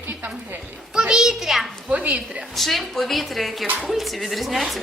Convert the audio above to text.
Який там гелій? Повітря. Повітря. Чим повітря, яке в кульці, відрізняється?